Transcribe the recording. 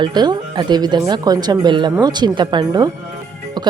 అదేవిధంగా కొంచెం బెల్లము, చింతపండు, ఒక